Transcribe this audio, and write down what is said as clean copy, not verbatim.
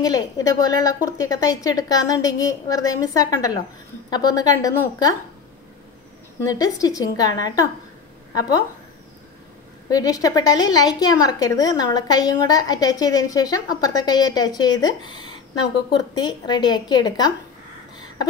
ഇതേപോലെയുള്ള കുർത്തിയൊക്കെ തയ്ച്ചെടുക്കാന്നുണ്ടെങ്കിൽ വെറുതെ മിസ്സാക്കണ്ടല്ലോ. അപ്പോൾ ഒന്ന് കണ്ട് നോക്കുക, എന്നിട്ട് സ്റ്റിച്ചിങ് കാണാം കേട്ടോ. അപ്പോൾ വീഡിയോ ഇഷ്ടപ്പെട്ടാൽ ലൈക്ക് ചെയ്യാൻ മറക്കരുത്. നമ്മൾ കൈയും കൂടെ അറ്റാച്ച് ചെയ്തതിന് ശേഷം അപ്പുറത്തെ കൈ അറ്റാച്ച് ചെയ്ത് നമുക്ക് കുർത്തി റെഡിയാക്കി എടുക്കാം. അപ്പോൾ